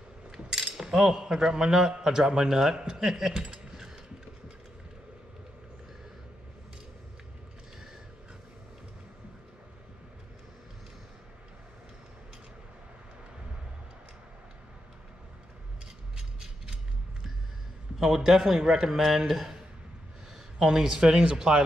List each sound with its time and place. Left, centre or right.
0.5 s coin: centre
2.1 s speech: right
16.2 s mechanisms: right
18.0 s a man's voice: centre
21.3 s speech: right